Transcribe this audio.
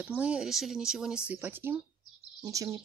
Мы решили ничего не сыпать им, ничем не